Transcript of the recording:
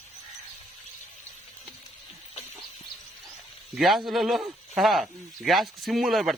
గ్యాసులలో gas సిమ్ములో పెడతారు.